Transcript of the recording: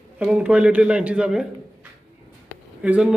এবং টয়লেটের লাইনটি যাবে। এই জন্য।